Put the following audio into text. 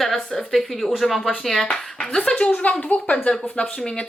Teraz w tej chwili używam właśnie, w zasadzie używam dwóch pędzelków naprzemiennie.